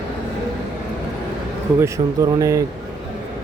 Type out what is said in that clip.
খুবই সুন্দর, অনেক।